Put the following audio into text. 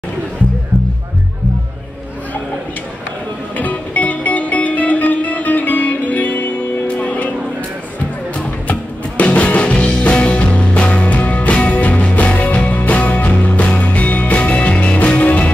(no speech)